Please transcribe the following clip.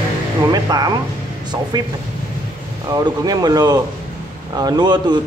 1m8, 6 feet này. Độ cứng ML, lure từ.